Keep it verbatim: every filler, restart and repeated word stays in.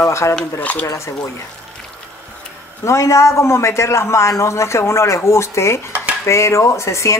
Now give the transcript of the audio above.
A bajar la temperatura de la cebolla. No hay nada como meter las manos, no es que a uno les guste, pero se siente.